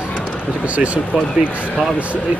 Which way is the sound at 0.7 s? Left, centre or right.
Right.